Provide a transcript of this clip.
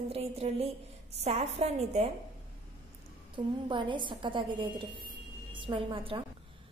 ಅಂದರೆ ಇದರಲ್ಲಿ ಸ್ಯಾಫ್ರಾನ್ ಇದೆ, ತುಂಬಾ ಸಖತ್ತಾಗಿದೆ ಇದ್ರ ಸ್ಮೆಲ್ ಮಾತ್ರ.